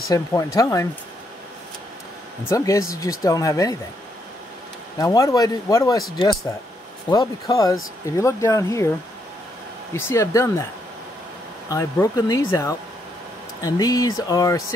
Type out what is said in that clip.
Same point in time, in some cases you just don't have anything. Now, why do I suggest that? Well, because if you look down here, you see I've done that. I've broken these out, and these are